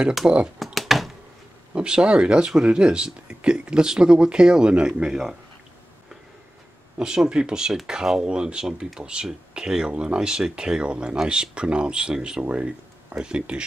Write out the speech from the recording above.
Above. I'm sorry, that's what it is. Let's look at what kaolinite made of. Now, some people say kaolin, some people say kaolin. I say kaolin. I pronounce things the way I think they